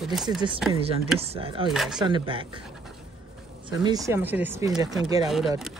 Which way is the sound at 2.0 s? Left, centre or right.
Centre.